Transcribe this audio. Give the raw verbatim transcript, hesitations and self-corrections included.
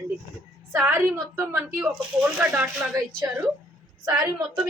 శారీ మొత్తం మనకి ఒక పోల్కా డాట్ లాగా ఇచ్చారు. శారీ మొత్తం.